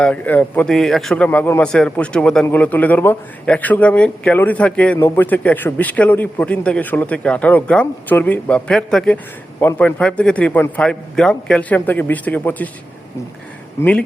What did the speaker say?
প্রতি 100 গ্রাম মাগুর মাছের পুষ্টি উপাদানগুলো তুলে ধরবো। 100 গ্রামে ক্যালোরি থাকে 90 থেকে 120 ক্যালোরি, প্রোটিন থাকে 16 থেকে 18 গ্রাম, চর্বি বা ফ্যাট থাকে 1.5 থেকে 3.5 গ্রাম, ক্যালসিয়াম থাকে 20 থেকে 25 মিলি।